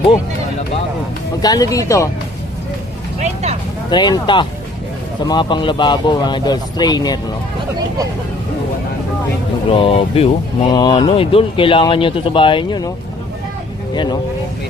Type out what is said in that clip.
Bo. Magkano dito? 30. 30. Sa mga panglababo, mga idol, strainer, no? Oh, grabe, oh. Mga ano, idol, kailangan nyo to sa bahay nyo, no? Yan, oh.